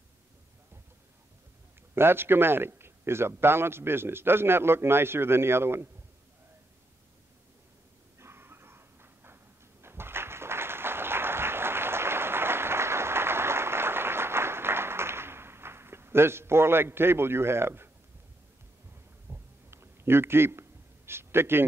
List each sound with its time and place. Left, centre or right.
2.0 s a man's voice: right
8.2 s dog: right
19.3 s a sound: right